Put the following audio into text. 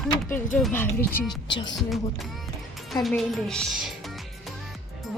खूप एकदम भारीची इच्छाच नाही होत. हा मेन डिश.